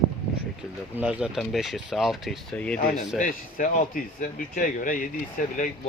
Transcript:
Bu şekilde. Bunlar zaten 5 hisse, 6 hisse, 7 hisse. Aynen 5 ise 6 ise bütçeye göre 7 ise bile.